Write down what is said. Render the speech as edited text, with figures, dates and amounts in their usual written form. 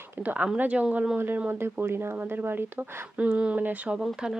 কিন্তু আমরা জঙ্গলমহলের মধ্যে পড়ি না, আমাদের বাড়ি তো মানে সবং থানা।